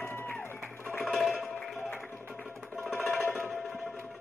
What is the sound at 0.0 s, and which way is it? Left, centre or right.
Music, left.